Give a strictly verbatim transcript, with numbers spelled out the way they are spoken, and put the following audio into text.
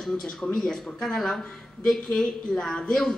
Muchas comillas por cada lado, de que la deuda.